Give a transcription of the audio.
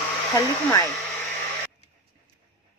خليكم معايا.